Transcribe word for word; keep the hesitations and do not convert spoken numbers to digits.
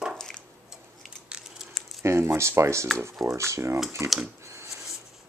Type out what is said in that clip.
And my spices, of course. You know, I'm keeping